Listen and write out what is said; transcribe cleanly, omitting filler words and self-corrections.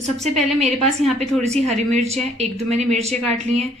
सबसे पहले मेरे पास यहाँ पे थोड़ी सी हरी मिर्च है, एक दो मैंने मिर्चें काट ली हैं।